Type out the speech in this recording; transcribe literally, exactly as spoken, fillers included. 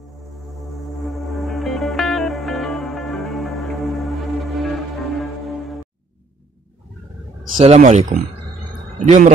السلام عليكم. اليوم.